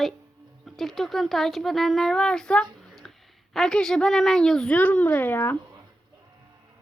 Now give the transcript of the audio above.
TikTok'tan takip edenler varsa arkadaşlar, ben hemen yazıyorum buraya.